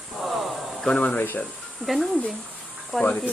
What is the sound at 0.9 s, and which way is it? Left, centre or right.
Speech, left.